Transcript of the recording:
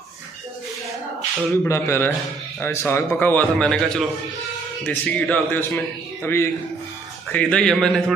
Colour भी बड़ा प्यारा है। आज साग पका हुआ था, मैंने कहा चलो देसी घी डालते हैं उसमें। अभी ख़रीदा ही है मैंने थोड़ी।